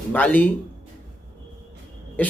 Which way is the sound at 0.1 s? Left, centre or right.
Centre.